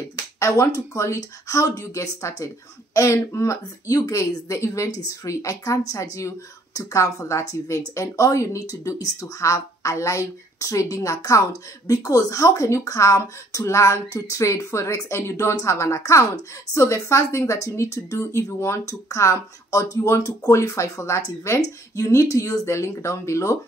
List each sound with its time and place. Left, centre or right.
0.4 s speech: left